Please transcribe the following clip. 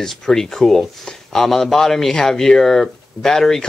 Is pretty cool. On the bottom you have your battery.